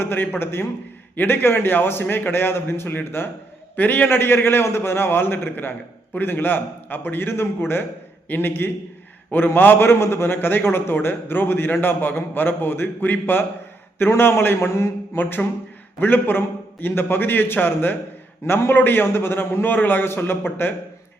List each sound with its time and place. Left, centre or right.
0.0 s a man's voice: left